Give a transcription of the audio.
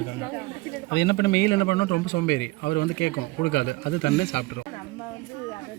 அது என்ன பண்ண, மெயில் என்ன பண்ணணும், ரொம்ப சோம்பேறி. அவர் வந்து கேட்கும், கொடுக்காது, அது தன்னை சாப்பிட்ரும்.